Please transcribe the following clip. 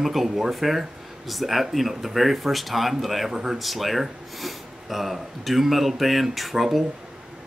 Chemical Warfare was the very first time that I ever heard Slayer. Doom metal band Trouble.